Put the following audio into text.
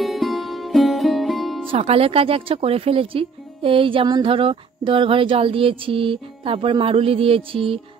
সকালের কাজ একছা করে ফেলেছি। এই যেমন ধরো দোয়ার ঘরে জল দিয়েছি, তারপরে মারুলি দিয়েছি।